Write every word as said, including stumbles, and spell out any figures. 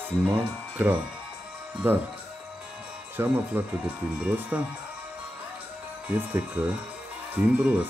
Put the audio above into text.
Smacra. Dar ce am aflat eu de timbrul ăsta este că timbrul.